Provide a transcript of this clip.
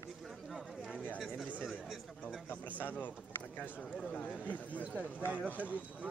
ఏం తీసేది? ఒక ప్రసాద్, ఒక ప్రకాష్, ఒక.